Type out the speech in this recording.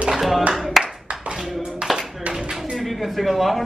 1, 2, 3. See if you can sing along.